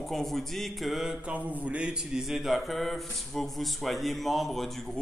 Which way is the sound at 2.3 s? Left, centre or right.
Centre.